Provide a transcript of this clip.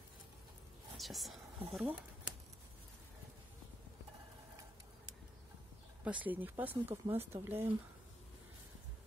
Сейчас оборву. Последних пасынков мы оставляем.